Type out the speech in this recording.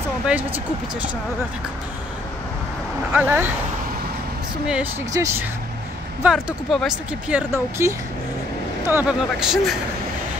Chcą obejrzeć i kupić jeszcze na dodatek. No ale w sumie jeśli gdzieś warto kupować takie pierdołki, to na pewno w Action.